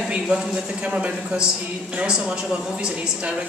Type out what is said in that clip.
Working with the cameraman because he knows so much about movies and he's a director.